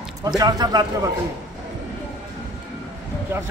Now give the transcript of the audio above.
और चार चार दांत के बकरी। चार।